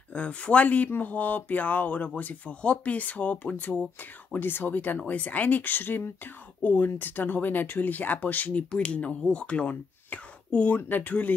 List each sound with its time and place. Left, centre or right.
0.1 s speech: left
10.8 s speech: left